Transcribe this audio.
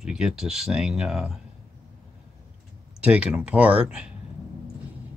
To get this thing taken apart.